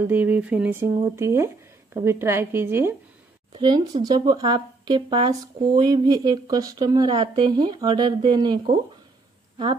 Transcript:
दी हुई फिनिशिंग होती है। कभी ट्राई कीजिए। फ्रेंड्स, जब आपके पास कोई भी एक कस्टमर आते हैं ऑर्डर देने को, आप